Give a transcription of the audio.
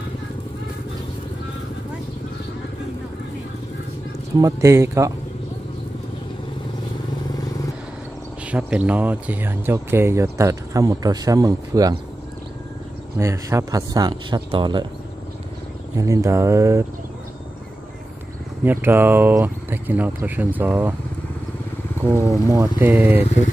Mất tê có sắp bên nó chỉ hành cho kê giờ tờ khá một trò sát mừng phường này sát phạt sẵn sát tỏ lợ nhà lên đó nhớ trâu tại khi nó thọ sơn gió cô mua tê.